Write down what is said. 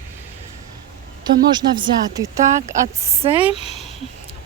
То можна взяти. Так, а це.